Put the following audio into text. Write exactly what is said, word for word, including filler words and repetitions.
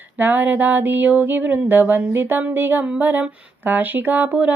नारदादियोगिवृन्दवन्दितं दिगम्बरं काशिकापुरा.